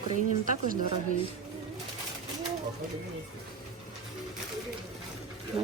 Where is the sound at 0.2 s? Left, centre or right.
Right.